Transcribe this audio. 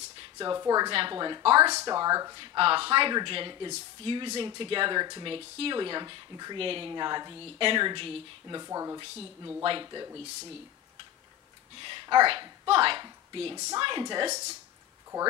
So, for example, in our star, hydrogen is fusing together to make helium and creating the energy in the form of heat and light that we see. All right, but being scientists, of course,